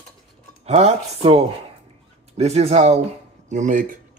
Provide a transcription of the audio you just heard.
Hot, so this is how you make.